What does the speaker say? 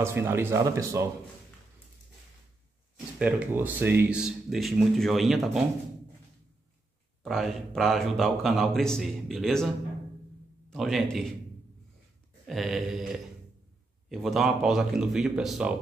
Finalizada, pessoal. Espero que vocês deixem muito joinha, tá bom? Para ajudar o canal a crescer, beleza? Então, gente, eu vou dar uma pausa aqui no vídeo, pessoal.